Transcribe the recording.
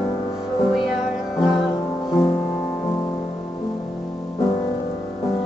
For we are in love.